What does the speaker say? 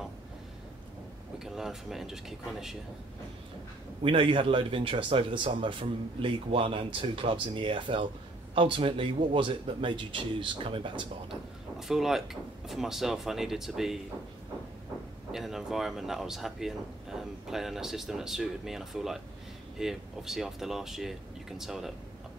We can learn from it and just kick on this year. We know you had a load of interest over the summer from League One and two clubs in the EFL. Ultimately, what was it that made you choose coming back to Barnet? I feel like for myself, I needed to be in an environment that I was happy in, playing in a system that suited me, and I feel like here, obviously after last year, you can tell that.